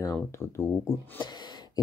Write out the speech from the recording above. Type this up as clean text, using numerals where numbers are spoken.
Auto dugu.